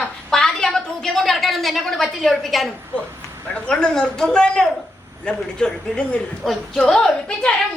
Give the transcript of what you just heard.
പാതിരിയാകുമ്പോ തൂക്കിയും കൊണ്ട് ഇറക്കാനൊന്നും എന്നെ കൊണ്ട് പറ്റില്ല ഒഴിപ്പിക്കാനും. ഓ, ഇവിടെ കൊണ്ട് നിർത്തുന്നതല്ലേ ഉള്ളൂ, അല്ല പിടിച്ചൊഴിപ്പിക്കുന്നില്ല. ഒയ്യോ, ഒഴിപ്പിച്ചാ.